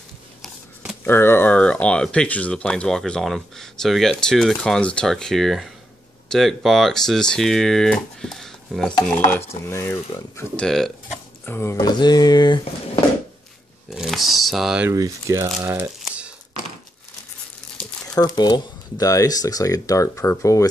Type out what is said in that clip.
Or pictures of the Planeswalkers on them. So we got two of the Khans of Tarkir deck boxes here. Nothing left in there. We're going to put that over there. Then inside we've got purple dice. Looks like a dark purple with